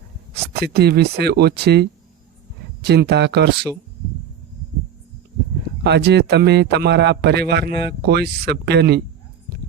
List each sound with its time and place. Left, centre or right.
0.5 s speech: right
5.8 s speech: right